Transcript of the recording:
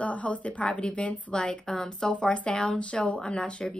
Hosted private events like Sofar Sound Show. I'm not sure if you